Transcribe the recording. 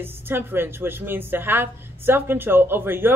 Temperance, which means to have self-control over your